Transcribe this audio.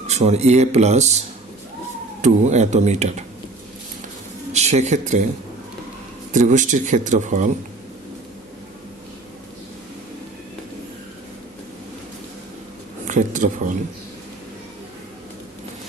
সমান এ প্লাস 2 এত মিটার। সেক্ষেত্রে ত্রিভুজটির ক্ষেত্রফল।